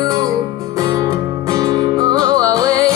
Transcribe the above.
Oh, I